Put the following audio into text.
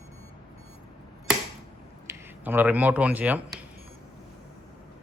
നമ്മുടെ remote on ചെയ്യാം.